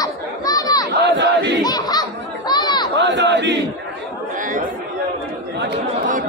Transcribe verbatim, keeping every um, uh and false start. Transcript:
Azadi! Azadi!